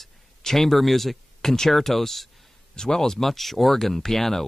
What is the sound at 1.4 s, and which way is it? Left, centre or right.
Speech, centre.